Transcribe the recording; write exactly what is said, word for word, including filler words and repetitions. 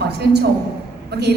อชื่นชม เมื่อกี้